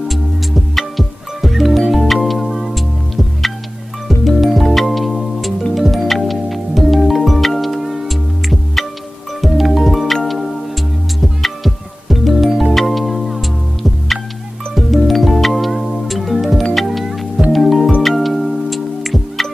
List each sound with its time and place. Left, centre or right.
0.7 s music: centre
4.2 s music: centre
14.8 s music: centre